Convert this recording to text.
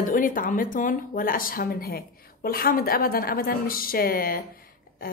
صدقوني طعمتهم ولا اشهى من هيك، والحامض ابدا ابدا مش.